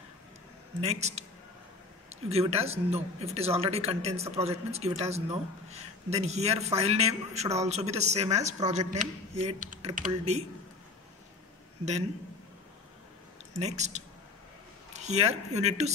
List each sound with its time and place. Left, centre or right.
0.7 s speech: centre
13.6 s speech: right